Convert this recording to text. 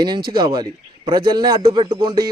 నుంచి కావాలి. ప్రజల్నే అడ్డు పెట్టుకోండి.